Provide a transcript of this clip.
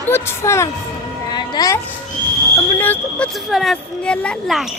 Bu Fransızlardır. Abone olsun bu Fransızlar like.